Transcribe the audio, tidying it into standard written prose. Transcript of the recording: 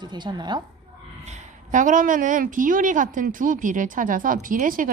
되셨나요? 자, 그러면은 비율이 같은 두 비를 찾아서 비례식을